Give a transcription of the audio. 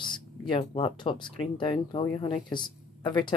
your laptop screen down, will you, honey? Because every time.